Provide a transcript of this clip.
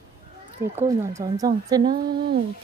Ces kuj ntxoov ntxoo ntxoog xwb na.